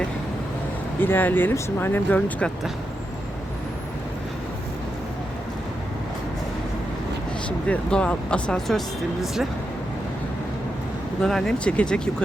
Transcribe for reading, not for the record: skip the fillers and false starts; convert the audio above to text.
İlerleyelim. Şimdi annem 4. katta. Şimdi doğal asansör sistemimizle bunları annem çekecek yukarı.